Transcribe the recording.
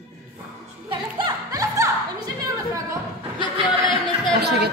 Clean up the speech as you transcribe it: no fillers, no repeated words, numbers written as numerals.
Τα λεφτά, τα λεφτά! Εμείς δεν πήραμε φράγκο, γιατί όλα είναι θέμα.